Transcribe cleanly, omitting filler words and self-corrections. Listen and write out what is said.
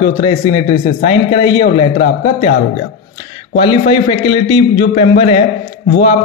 Authorise signatory से sign कराइए और लेटर आपका तैयार हो गया। क्वालिफाई फैकल्टी जो मेंबर है वो आप।